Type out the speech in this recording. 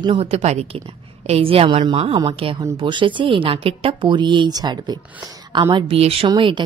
হতে পারি কিনা। এই যে আমার মা আমাকে এখন বসেছে, এই নাকেরটা পরিয়েই ছাড়বে। আমার বিয়ের সময় এটা।